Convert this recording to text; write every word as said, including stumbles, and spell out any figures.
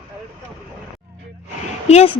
Yes.